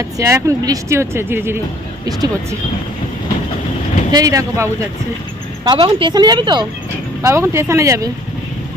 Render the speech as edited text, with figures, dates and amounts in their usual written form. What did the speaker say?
আর এখন বৃষ্টি হচ্ছে, ধীরে ধীরে বৃষ্টি পড়ছে। সেই দেখো বাবু যাচ্ছে। বাবু এখন স্টেশনে যাবি তো? বাবু এখন স্টেশনে যাবে।